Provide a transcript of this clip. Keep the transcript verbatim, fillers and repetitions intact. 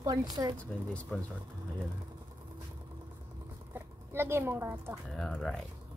Sponsored. So, hindi sponsor to. Ayun. Lagay mo nga to. Alright.